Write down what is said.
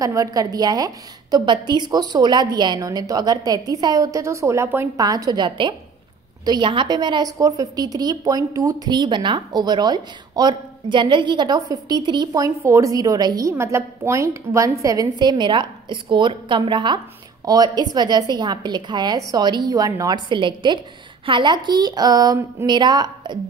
Convert कर दिया है। तो 32 को 16 दिया है इन्होंने, तो अगर 33 आए होते तो 16.5 हो जाते। तो यहाँ पे मेरा स्कोर 53.23 बना ओवरऑल, और जनरल की कट ऑफ 53.40 रही, मतलब 0.17 से मेरा स्कोर कम रहा। और इस वजह से यहाँ पे लिखा है sorry you are not selected. हालांकि मेरा